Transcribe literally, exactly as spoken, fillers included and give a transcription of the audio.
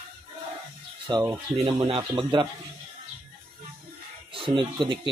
So, hindi na muna ako mag-drop. Sunod ko.